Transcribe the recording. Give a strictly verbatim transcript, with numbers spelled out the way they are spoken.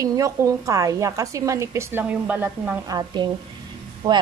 Nyo kung kaya kasi manipis lang yung balat ng ating.